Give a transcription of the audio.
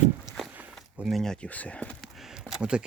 Поміняти і все. Отакий.